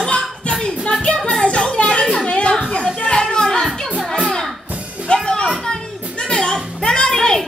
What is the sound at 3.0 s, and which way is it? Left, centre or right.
Children playing, left.